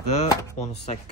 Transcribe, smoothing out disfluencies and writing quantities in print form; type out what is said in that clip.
18.